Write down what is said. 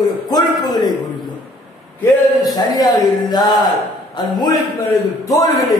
கொழுப்புகளை குறிக்கும். கேது சனியாக இருந்தால் அந்த மூளைக்கு மேலே தோள்களை.